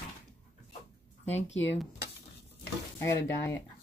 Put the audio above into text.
Thank you. I got a diet.